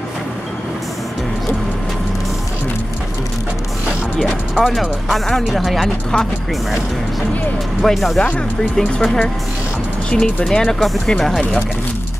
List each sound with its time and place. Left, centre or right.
4.2 s speech: centre
7.8 s speech: centre